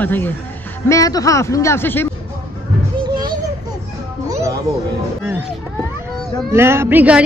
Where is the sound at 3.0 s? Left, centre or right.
Centre.